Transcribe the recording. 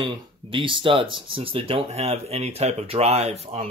These studs, since they don't have any type of drive on